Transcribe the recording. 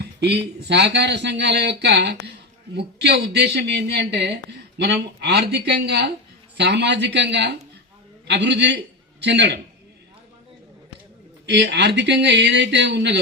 ఈ సహకార సంఘాల యొక్క ముఖ్య ఉద్దేశం ఏంటి అంటే మనం ఆర్థికంగా, సామాజికంగా అభివృద్ధి చెందడం. ఈ ఆర్థికంగా ఏదైతే ఉన్నదో.